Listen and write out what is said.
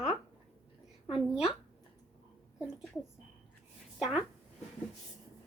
아니요? 새로 찍고 있어요. 자.